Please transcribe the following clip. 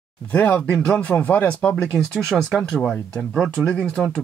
They have been drawn from various public institutions countrywide and brought to Livingstone to